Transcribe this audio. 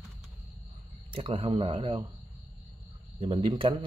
Chắc là không nở đâu. Thì mình đếm cánh.